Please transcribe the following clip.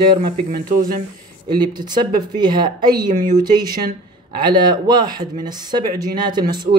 Xeroderma pigmentosum اللي بتتسبب فيها اي mutation على واحد من السبع جينات المسؤولة.